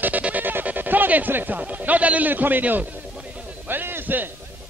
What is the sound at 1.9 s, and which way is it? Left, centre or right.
Music, right.